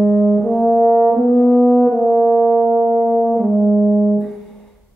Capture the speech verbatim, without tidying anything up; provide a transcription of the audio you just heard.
(no speech)